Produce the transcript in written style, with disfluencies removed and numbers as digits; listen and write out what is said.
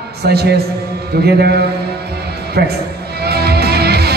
Side chest together, press.